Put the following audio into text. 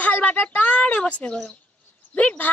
कोलाहलबाट टाढै बस्ने गरौँ। भिडभाड।